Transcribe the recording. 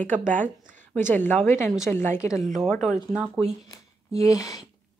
Makeup bag which I love it and which I like it a lot. और इतना कोई ये।